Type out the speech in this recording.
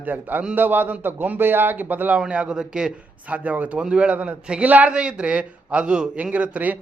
ಆಗುತ್ತೆ. ಅಂದವಾದಂಥ ಗೊಂಬೆಯಾಗಿ ಬದಲಾವಣೆ ಆಗೋದಕ್ಕೆ ಸಾಧ್ಯವಾಗುತ್ತೆ. ಒಂದು ವೇಳೆ ಅದನ್ನು ತೆಗಿಲಾರದೇ ಇದ್ದರೆ ಅದು ಹೆಂಗಿರುತ್ತೆ ರೀ?